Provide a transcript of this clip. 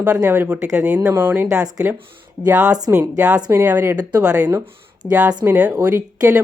പറഞ്ഞ് അവർ പൊട്ടിക്കരഞ്ഞു. ഇന്ന് മോർണിംഗ് ടാസ്കിലും ജാസ്മിനെ അവരെടുത്തു പറയുന്നു. ജാസ്മിന് ഒരിക്കലും.